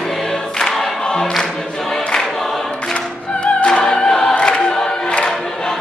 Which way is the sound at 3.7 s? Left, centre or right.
Centre.